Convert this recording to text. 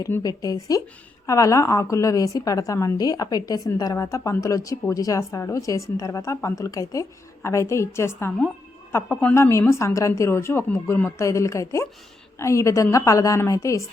పెట్టేసి అవి అలా ఆకుల్లో వేసి పెడతామండి. ఆ పెట్టేసిన తర్వాత పంతులు వచ్చి పూజ చేస్తాడు. చేసిన తర్వాత పంతులకైతే అవైతే ఇచ్చేస్తాము. తప్పకుండా మేము సంక్రాంతి రోజు ఒక ముగ్గురు ముత్తైదులకైతే ఈ విధంగా ఫలదానం అయితే ఇస్తాము.